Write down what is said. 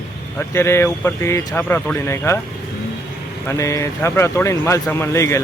અત્યારે ઉપરથી છાપરા તોડી નાખ્યા અને છાપરા તોડીને માલ સામાન લઈ ગયેલા.